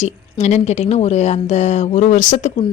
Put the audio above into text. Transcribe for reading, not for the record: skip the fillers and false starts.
என்னென்னு கேட்டிங்கன்னா, அந்த ஒரு வருஷத்துக்கு.